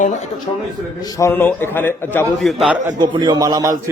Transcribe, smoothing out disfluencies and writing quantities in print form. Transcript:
স্বর্ণ এখানে যাবতীয় তার গোপনীয় মালামাল।